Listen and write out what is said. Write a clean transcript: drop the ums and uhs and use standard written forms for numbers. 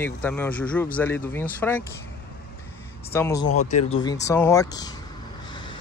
Também o Jujubes ali do Vinhos Frank. Estamos no roteiro do Vinho de São Roque.